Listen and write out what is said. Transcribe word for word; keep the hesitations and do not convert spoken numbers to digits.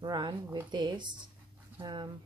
run with this. Um,